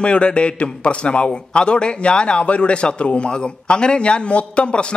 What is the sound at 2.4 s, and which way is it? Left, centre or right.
Speech, left.